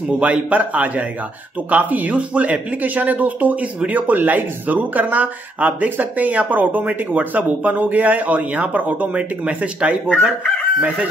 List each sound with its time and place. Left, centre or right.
0.2 s speech: right